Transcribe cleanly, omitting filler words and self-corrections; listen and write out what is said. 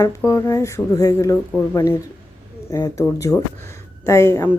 তারপরে শুরু হয়ে গেল কোরবানির তোড়জোড়। তাই আমরা।